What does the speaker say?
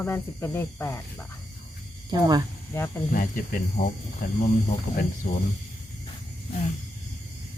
แม่นสิเป็นเลข8บ่ จังหวะ เดี๋ยวเป็น น่าจะเป็น6คันมัน6ก็เป็น0 อืม